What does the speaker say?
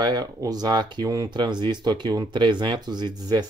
Vai usar aqui um transistor aqui, um 317.